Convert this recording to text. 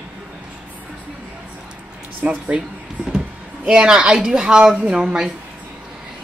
Smells great. And I do have, you know, my